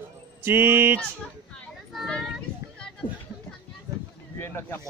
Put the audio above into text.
चिज।